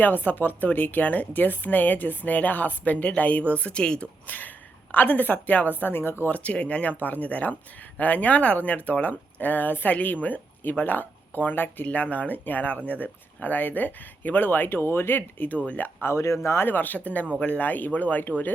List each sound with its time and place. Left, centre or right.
0.0 s speech: left
4.3 s a woman's voice: left
6.2 s speech: left
15.4 s speech: left
16.0 s speech: left
16.6 s speech: left